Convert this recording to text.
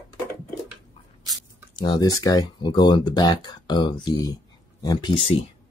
Now this guy will go in the back of the MPC.